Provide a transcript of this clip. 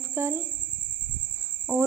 करें। और।